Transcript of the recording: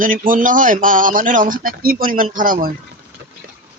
যদি পূর্ণ হয় বা আমাদের অবস্থা কি পরিমাণ খারাপ হয়।